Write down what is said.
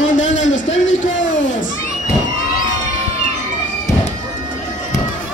¿Dónde andan los técnicos?